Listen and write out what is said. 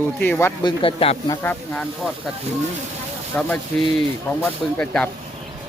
อยู่ที่วัดบึงกระจับนะครับ งานทอดกฐิน สามัคคีของวัดบึงกระจับ